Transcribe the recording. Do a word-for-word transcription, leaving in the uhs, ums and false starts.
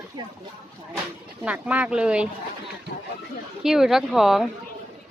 หนักมากเลย หิ้วทั้งของ